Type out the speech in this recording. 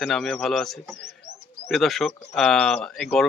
আমিও ভালো আছি। প্রিয় দর্শক, এই গরম।